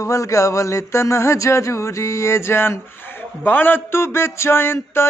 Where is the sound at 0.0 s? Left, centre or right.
Left.